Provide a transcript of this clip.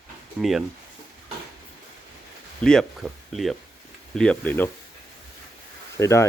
เนียน เรียบครับเรียบ เรียบเลยเนาะ ใช้ได้